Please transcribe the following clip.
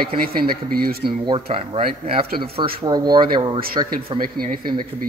Anything that could be used in wartime, right? After the First World War, they were restricted from making anything that could be